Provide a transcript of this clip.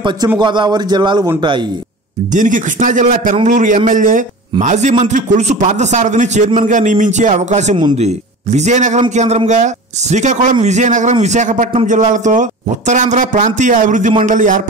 పశ్చిమ గోదావరి జిల్లాలు ఉంటాయి. దీనికి కృష్ణా జిల్లా పెనమలూరు ఎమ్మెల్యే మాజీ మంత్రి కొలుసు పార్థసారథిని చైర్మన్ గా నియమించే అవకాశం ఉంది. విజయనగరం కేంద్రంగా శ్రీకాకుళం, విజయనగరం, విశాఖపట్నం జిల్లాలతో ఉత్తరాంధ్ర ప్రాంతీయ అభివృద్ధి మండలి ఏర్పాటు.